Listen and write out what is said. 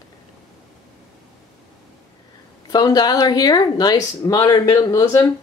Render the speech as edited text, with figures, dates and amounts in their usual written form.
Phone dialer here, nice modern minimalism.